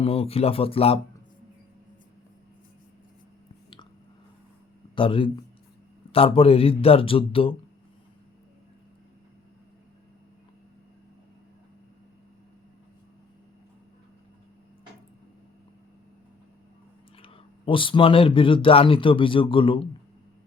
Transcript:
খিলাফত লাভ, তারপরে রিদ্দার যুদ্ধ, ওসমানের বিরুদ্ধে আনীত অভিযোগগুলো।